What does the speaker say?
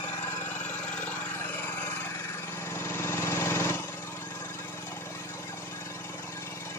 (no speech)